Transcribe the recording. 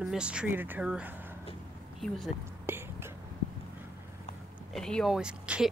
Mistreated her. He was a dick. And he always kicked.